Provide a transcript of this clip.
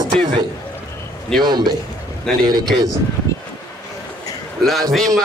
Niombe na nielekeze, lazima.